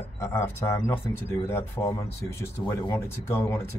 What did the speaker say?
At half time, nothing to do with their performance. It was just the way it wanted to go. We wanted to